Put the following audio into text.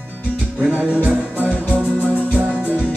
When I left my home, my family.